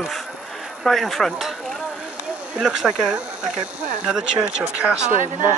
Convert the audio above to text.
Right in front. It looks like another church or castle or mosque.